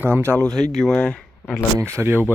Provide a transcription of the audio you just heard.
કામ ચાલુ થઈ ગયું હે, એટલે કંઈક સરિયા ઉપર.